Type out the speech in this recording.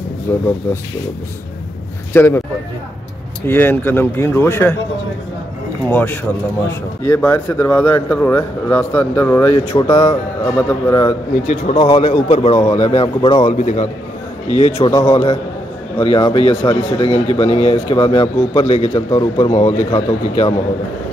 ज़बरदस्त ज़बरदस्त। चले मैं, ये इनका नमकीन रोश है, माशाल्लाह माशाल्लाह। ये बाहर से दरवाज़ा एंटर हो रहा है, रास्ता एंटर हो रहा है। ये छोटा मतलब नीचे छोटा हॉल है, ऊपर बड़ा हॉल है। मैं आपको बड़ा हॉल भी दिखाता हूँ। ये छोटा हॉल है और यहाँ पे ये सारी सिटिंग इनकी बनी हुई है। इसके बाद मैं आपको ऊपर लेके चलता हूँ और ऊपर माहौल दिखाता हूँ कि क्या माहौल है।